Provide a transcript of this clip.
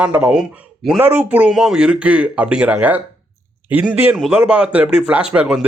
பிரம்மாண்டமாகவும் உணர்வுபூர்வமாகவும் இருக்குது அப்படிங்கிறாங்க. இந்தியன் முதல் பாகத்தில் எப்படி ஃப்ளாஷ்பேக் வந்து.